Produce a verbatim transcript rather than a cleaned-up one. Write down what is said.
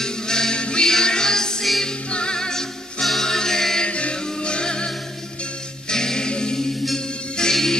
We are a simple four-letter word. A.